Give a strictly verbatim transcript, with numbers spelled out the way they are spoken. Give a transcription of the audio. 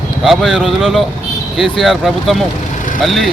రాబోయే రోజులలో కేసీఆర్ ప్రభుత్వము మళ్ళీ.